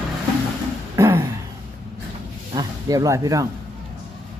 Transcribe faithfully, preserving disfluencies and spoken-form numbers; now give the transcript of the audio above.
อ่ะเรียบร้อยพี่น้อง